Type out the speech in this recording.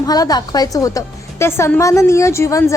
आम्हाला दाखवायचं होतं. ते सन्माननीय जीवन.